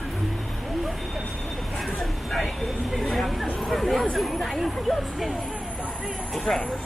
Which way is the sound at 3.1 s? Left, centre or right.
Centre.